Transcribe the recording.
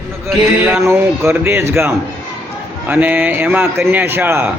કે જિલ્લાનું કરદેજ ગામ અને એમાં કન્યા શાળા.